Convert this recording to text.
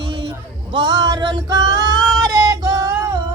বরণ করে গো।